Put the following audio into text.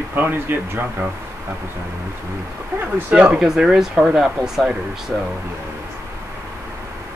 Ponies get drunk off apple cider. That's weird. Apparently so. Yeah, because there is hard apple cider, so. Yes.